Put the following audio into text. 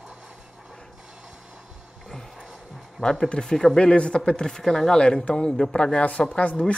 Vai, petrifica. Beleza, tá petrificando a galera. Então deu pra ganhar só por causa do